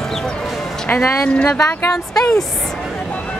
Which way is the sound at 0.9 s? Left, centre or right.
Left.